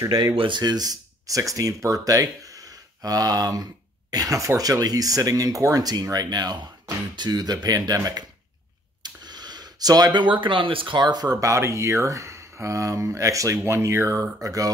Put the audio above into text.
Yesterday was his 16th birthday. And unfortunately, he's sitting in quarantine right now due to the pandemic. So I've been working on this car for about a year. Actually, 1 year ago.